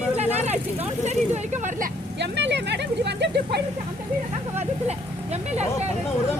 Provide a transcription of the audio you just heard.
இவ்வளவு நேரம் ஆச்சு, கவுன்சிலர் இது வரைக்கும் வரல. எம்எல்ஏ மேடம் இப்படி வந்து இப்படி போயிடுச்சு. அந்த வீடு நாங்க வரல. எம்எல்ஏ.